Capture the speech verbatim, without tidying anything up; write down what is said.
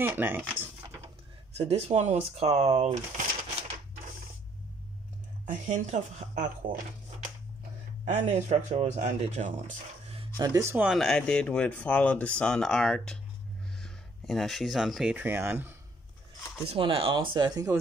Paint night. So this one was called A Hint of Aqua, and the instructor was Andy Jones. Now this one I did with Follow the Sun Art. You know, she's on Patreon. This one I also, I think it was